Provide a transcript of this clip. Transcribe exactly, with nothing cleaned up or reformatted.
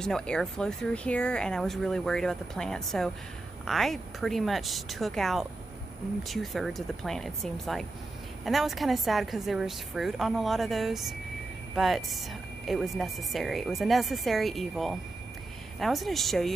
No airflow through here, and I was really worried about the plant, so I pretty much took out two thirds of the plant, it seems like. And that was kind of sad because there was fruit on a lot of those, but it was necessary. It was a necessary evil. And I was gonna show you.